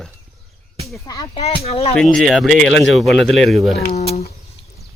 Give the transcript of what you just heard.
இது சாப்பிட்டா நல்லா. பிஞ்சு அப்படியே இளஞ்சவு பண்ணத்துலேயே இருக்குது பாரு.